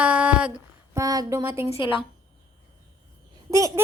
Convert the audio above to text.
Pag dumating sila. Di.